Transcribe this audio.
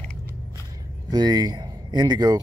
The indigo